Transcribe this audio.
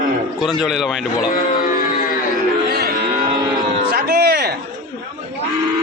குறைஞ்ச விலையில் வாங்கிட்டு போகலாம்.